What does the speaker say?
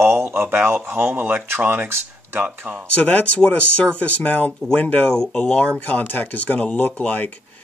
AllAboutHomeElectronics.com. So that's what a surface mount window alarm contact is going to look like.